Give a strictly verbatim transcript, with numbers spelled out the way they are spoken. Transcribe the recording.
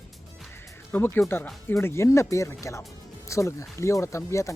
ரொம்ப க்யூட்டாக இருக்கான். இவனுக்கு என்ன பேர் வைக்கலாம் சொல்லுங்கள்? லியோவோட தம்பியாக.